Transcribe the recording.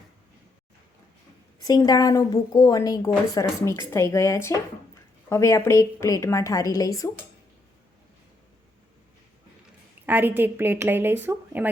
સિંગદાણાનો ભૂકો અને ગોળ સરસ મિક્સ થઈ ગયા છે. હવે આપણે એક પ્લેટમાં ઠારી લઈશું. આ રીતે એક પ્લેટ લઈ લઈશું. એમાં